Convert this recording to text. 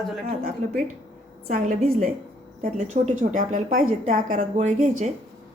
आता आपलं पीठ चांगलं भिजलं आहे. त्यातले छोटे छोटे आपल्याला पाहिजेत त्या आकारात गोळे घ्यायचे.